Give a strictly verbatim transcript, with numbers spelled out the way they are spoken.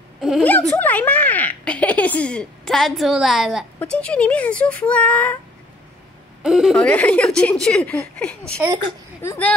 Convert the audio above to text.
不要出来嘛！他出来了。我进去里面很舒服啊。好像又进去。那。